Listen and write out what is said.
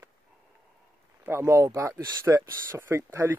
About a mile back, the steps, I think Haley